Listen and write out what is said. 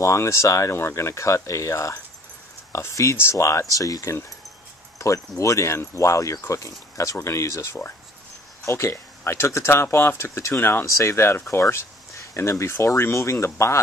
Along the side, and we're going to cut a feed slot so you can put wood in while you're cooking. That's what we're going to use this for. Okay, I took the top off, took the tuna out, and saved that, of course. And then before removing the bottom,